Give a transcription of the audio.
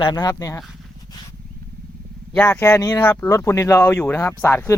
แหลมนะครับเนี่ยฮะ หญ้าแค่นี้นะครับรถพรวนดินเราเอาอยู่นะครับสาดขึ้น